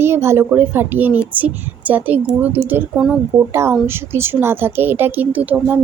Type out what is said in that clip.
দিয়ে ভালো করে ফাটিয়ে নিচ্ছি যাতে গুঁড়ো দুধের কোনো গোটা অংশ কিছু না থাকে। এটা কিন্তু তোমরা।